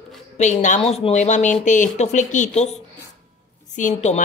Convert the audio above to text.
Peinamos nuevamente estos flequitos sin tomar.